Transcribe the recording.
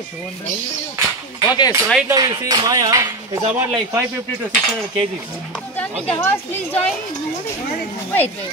Okay, so right now you see Maya is about like 550 to 600 kgs. Okay. The horse, please join. Wait.